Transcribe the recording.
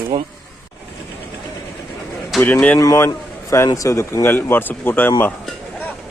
കുരുണിയൻ മോൻ fans Othukkungal WhatsApp കൂട്ടായ്മ.